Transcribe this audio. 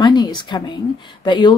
Money is coming that you'll